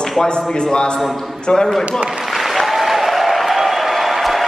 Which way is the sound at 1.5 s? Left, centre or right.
Left.